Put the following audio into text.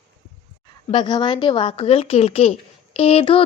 ഭഗവാന്റെ വാക്കുകൾ കേൾക്കെ ഏതോ